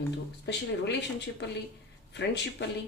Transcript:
Specially ರಿಲೇಷನ್ಶಿಪ್ಪಲ್ಲಿ, ಫ್ರೆಂಡ್ಶಿಪ್ಪಲ್ಲಿ.